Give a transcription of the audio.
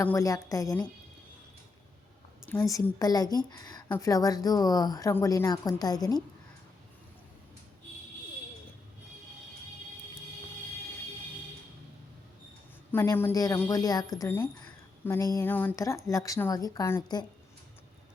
ರಂಗೋಲಿ ಹಾಕ್ತಾಯಿದ್ದೀನಿ. ಒಂದು ಸಿಂಪಲ್ಲಾಗಿ ಫ್ಲವರ್ದು ರಂಗೋಲಿನ ಹಾಕ್ಕೊತಾ ಇದ್ದೀನಿ. ಮನೆ ಮುಂದೆ ರಂಗೋಲಿ ಹಾಕಿದ್ರೇ ಮನೆ ಏನೋ ಒಂಥರ ಲಕ್ಷಣವಾಗಿ ಕಾಣುತ್ತೆ.